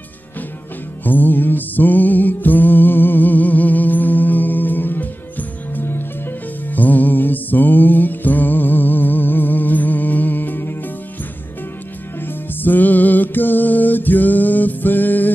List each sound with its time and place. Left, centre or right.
1.0 s music: left
6.7 s music: left
12.2 s music: left